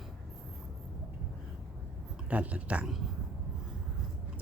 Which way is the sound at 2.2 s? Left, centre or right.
Centre.